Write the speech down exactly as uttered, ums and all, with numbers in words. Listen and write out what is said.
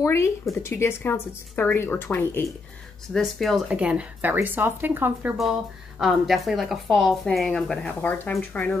forty. With the two discounts, it's thirty or twenty-eight. So this feels, again, very soft and comfortable. Um, definitely like a fall thing. I'm gonna have a hard time trying it